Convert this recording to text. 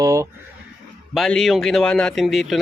Bali yung ginawa natin dito.